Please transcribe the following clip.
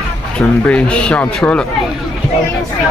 准备下车了。